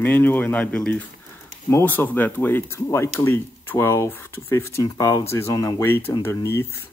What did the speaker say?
Manual, and I believe most of that weight, likely 12 to 15 pounds, is on a weight underneath.